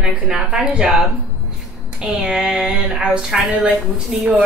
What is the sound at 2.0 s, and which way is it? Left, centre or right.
Speech, centre.